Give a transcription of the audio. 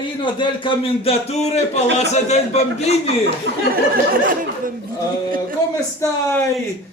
Del Commendatore Palazzo del Bambini. Come stai?